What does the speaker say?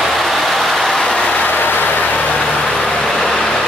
(no speech)